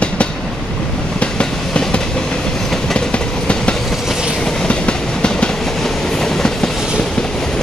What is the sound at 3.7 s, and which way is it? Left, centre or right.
Train, centre.